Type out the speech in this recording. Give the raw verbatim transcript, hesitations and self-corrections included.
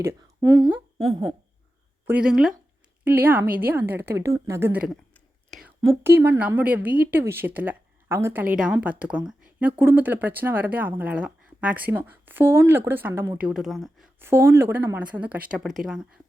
ஊஹும் ஊஹும், புரியுதுங்களா? இல்லையா அமைதியாக அந்த இடத்த விட்டு நகர்ந்துருங்க. முக்கியமாக நம்முடைய வீட்டு விஷயத்தில் அவங்க தலையிடாமல் பார்த்துக்கோங்க. ஏன்னா குடும்பத்தில் பிரச்சனை வர்றதே அவங்களால தான். மேக்ஸிமம் ஃபோனில் கூட சண்டை மூட்டி விட்டுடுவாங்க, ஃபோனில் கூட நம்ம மனசை வந்து கஷ்டப்படுத்திடுவாங்க.